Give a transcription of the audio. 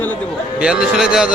42 হলে দেওয়া।